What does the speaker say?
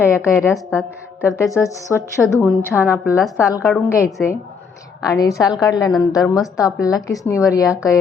या कैऱ्या असतात, तर त्याचं स्वच्छ धुवून छान आपल्याला साल काढून घ्यायचे आणि साल काढल्यानंतर मस्त आपल्याला किसणीवर या.